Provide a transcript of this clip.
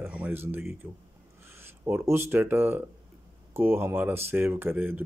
हमारी ज़िंदगी को, और उस डाटा को हमारा सेव करे।